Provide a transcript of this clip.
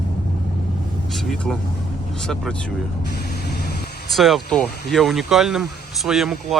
Світло, все працює. Це авто є унікальним в своєму класі.